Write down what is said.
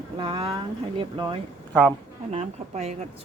ล้างให้เรียบร้อย ครับ ถ้าน้ำเข้าไปก็